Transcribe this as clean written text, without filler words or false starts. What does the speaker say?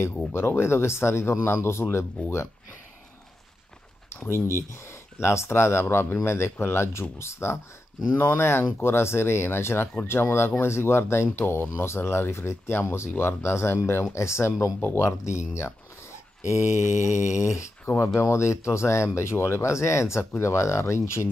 Recupero, vedo che sta ritornando sulle buche, quindi la strada probabilmente è quella giusta. Non è ancora serena, ce ne accorgiamo da come si guarda intorno, se la riflettiamo si guarda sempre, è sempre un po' guardinga. E come abbiamo detto sempre ci vuole pazienza. Qui la vado a.